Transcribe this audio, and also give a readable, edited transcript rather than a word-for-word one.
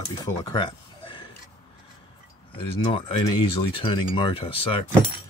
Be full of crap. It is not an easily turning motor, so.